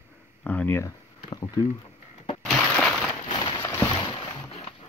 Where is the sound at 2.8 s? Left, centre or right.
Centre.